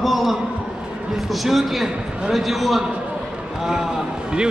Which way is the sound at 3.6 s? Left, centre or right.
Centre.